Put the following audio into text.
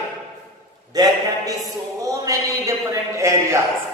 There can be so many different areas.